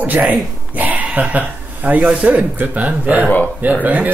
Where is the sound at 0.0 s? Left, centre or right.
Right.